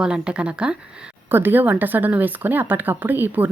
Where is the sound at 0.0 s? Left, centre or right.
Centre.